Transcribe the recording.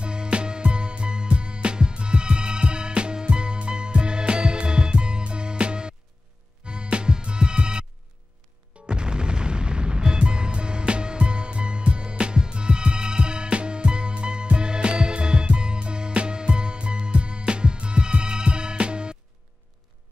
(no speech)